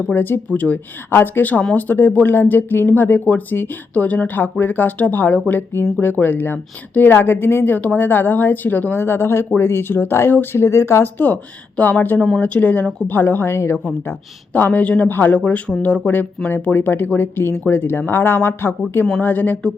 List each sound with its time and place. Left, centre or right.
0.1 s speech: left
11.8 s speech: left
14.1 s speech: left